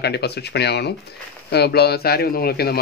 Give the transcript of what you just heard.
கண்டிப்பாக ஸ்டிச் பண்ணி ஆகணும். சாரீ வந்து உங்களுக்கு இந்த